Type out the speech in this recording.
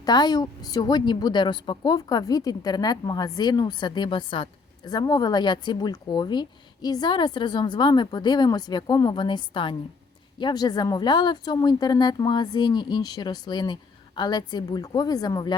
Вітаю! Сьогодні буде розпаковка від інтернет-магазину Садиба Сад. Замовила я цибулькові і зараз разом з вами подивимось, в якому вони стані. Я вже замовляла в цьому інтернет-магазині інші рослини, але цибулькові замовляю.